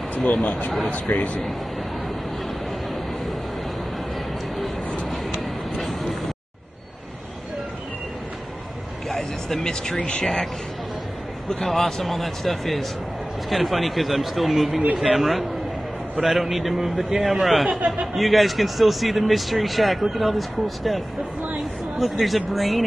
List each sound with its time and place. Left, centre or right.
0.1 s a man's voice: left
5.8 s vehicle: centre
9.1 s vehicle: centre
9.9 s speech: left
10.2 s a man's voice: centre